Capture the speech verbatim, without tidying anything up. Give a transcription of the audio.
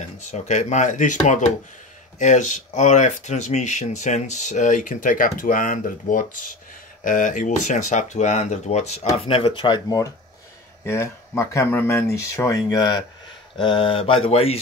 Okay, my this model has R F transmission sense. Uh, it can take up to a hundred watts. Uh, it will sense up to a hundred watts. I've never tried more. Yeah, my cameraman is showing. Uh, uh, by the way, he's